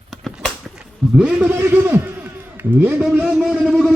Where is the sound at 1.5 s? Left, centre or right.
Right.